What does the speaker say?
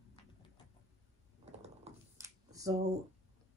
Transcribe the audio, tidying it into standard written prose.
So.